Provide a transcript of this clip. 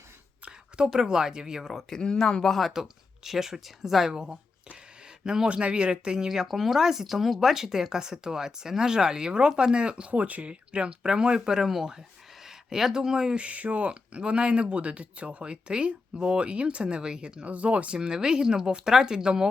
Хто при владі в Європі? Нам багато чешуть зайвого. Не можна вірити ні в якому разі, тому бачите, яка ситуація. На жаль, Європа не хоче прям прямої перемоги. Я думаю, що вона і не буде до цього йти, бо їм це не вигідно. Зовсім не вигідно, бо втратять домовленості.